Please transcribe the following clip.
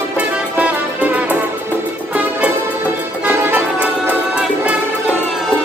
(no speech)